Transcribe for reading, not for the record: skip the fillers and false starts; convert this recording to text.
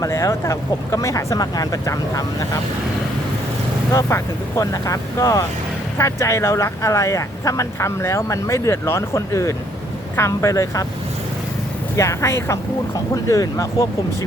มาแล้ว แต่ผมก็ไม่หาสมัครงานประจำทำนะครับ ก็ฝากถึงทุกคนนะครับ ก็ถ้าใจเรารักอะไรอ่ะ ถ้ามันทำแล้วมันไม่เดือดร้อนคนอื่นทำไปเลยครับ อย่าให้คำพูดของคนอื่นมาควบคุมชี